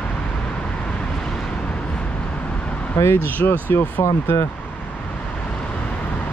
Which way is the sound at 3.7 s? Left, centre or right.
Left.